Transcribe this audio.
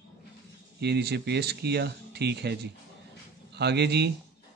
ये नीचे पेस्ट किया, ठीक है जी। आगे जी।